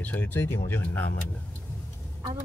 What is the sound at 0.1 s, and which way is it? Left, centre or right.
Speech, left.